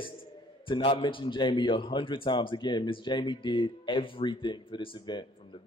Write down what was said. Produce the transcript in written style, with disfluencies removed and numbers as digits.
To not mention Jamie 100 times again, Miss Jamie did everything for this event, from the